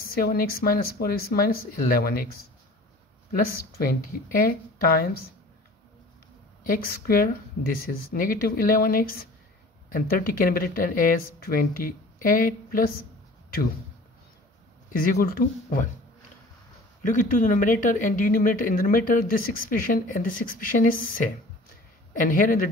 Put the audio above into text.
7x minus 4x minus 11x plus 28 times x square, this is negative 11x, and 30 can be written as 28 plus 2 is equal to 1. Look into the numerator and denominator. In the numerator, this expression and this expression is same, and here in the